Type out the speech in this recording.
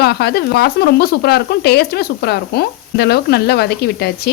ஆகாது. வாசமும் ரொம்ப சூப்பராக இருக்கும், டேஸ்ட்டுமே சூப்பராக இருக்கும். இந்த அளவுக்கு நல்லா வதக்கி விட்டாச்சு.